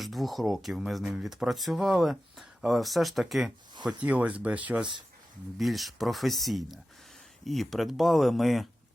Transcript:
2 років ми з ним відпрацювали, але все ж таки хотілося б щось більш професійне. І придбали ми.